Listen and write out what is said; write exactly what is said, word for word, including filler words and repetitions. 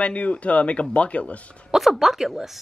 You to make a bucket list. What's a bucket list?